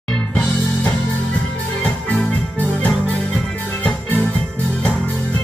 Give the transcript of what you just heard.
(no speech)